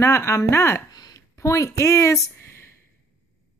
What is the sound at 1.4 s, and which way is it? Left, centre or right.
Speech, left.